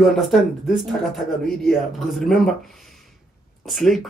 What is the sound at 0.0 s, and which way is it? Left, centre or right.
Speech, centre.